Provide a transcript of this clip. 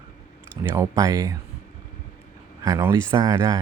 เดี๋ยวเอาไป หาน้องลิซ่าได้